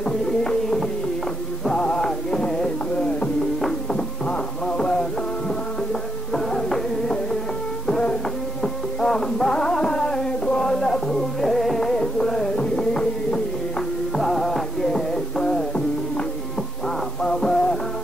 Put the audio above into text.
Bageshwari. Ambai Kolapureshwari Bageshwari.